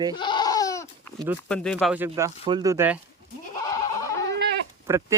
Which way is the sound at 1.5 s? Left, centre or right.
Centre.